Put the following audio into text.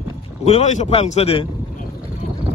Ou konnen manje pral sa de?